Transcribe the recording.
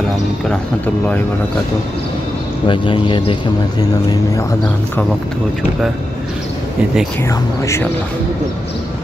रहमतुल्लाहि व बरकातुहू। भाईजान ये देखें मस्जिद नबी में अज़ान का वक्त हो चुका है। ये देखें हम माशाअल्लाह।